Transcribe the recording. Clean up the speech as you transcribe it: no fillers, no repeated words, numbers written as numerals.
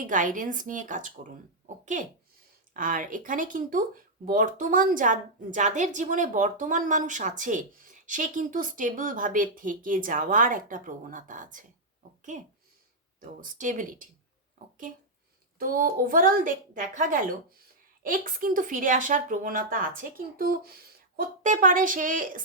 Guidance নিয়ে কাজ করুন, ওকে? আর এখানে কিন্তু বর্তমান যাদের জীবনে বর্তমান মানুষ আছে, সে কিন্তু স্টেবলভাবে থেকে যাওয়ার একটা প্রবণতা আছে, ওকে? তো স্টেবিলিটি, ওকে? তো ওভারঅল দেখা গেল এক্স কিন্তু ফিরে আসার প্রবণতা আছে, কিন্তু হতে পারে সে।